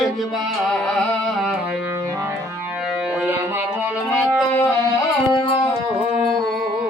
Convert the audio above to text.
একবার ওই আমার মন মাতঙ্গ।